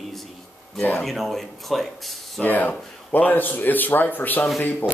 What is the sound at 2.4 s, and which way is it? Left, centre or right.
A man's voice, left.